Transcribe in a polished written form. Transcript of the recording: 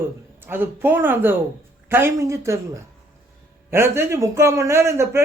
அது போன அந்த டைமிங்கே தெரில. எனக்கு தெரிஞ்சு 3/4 மணி நேரம் இந்த.